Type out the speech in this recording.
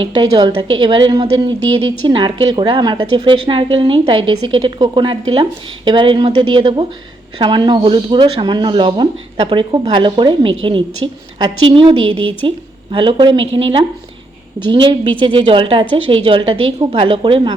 অনেকটাই জল থাকে। এবার এর মধ্যে দিয়ে দিচ্ছি নারকেল কোড়া। আমার কাছে ফ্রেশ নারকেল নেই, তাই ডেসিকেটেড কোকোনাট দিলাম। এবার এর মধ্যে দিয়ে দেবো সামান্য হলুদ গুঁড়ো, সামান্য লবণ। তারপরে খুব ভালো করে মেখে নিচ্ছি। আর চিনিও দিয়ে দিয়েছি। ভালো করে মেখে নিলাম। ঝিঙের বিচে যে জলটা আছে সেই জলটা দিয়ে খুব ভালো করে।